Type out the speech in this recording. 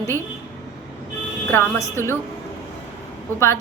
గ్రామస్తులు, ఉపాధి.